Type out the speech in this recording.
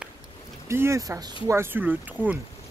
Bien s'asseoir sur le trône.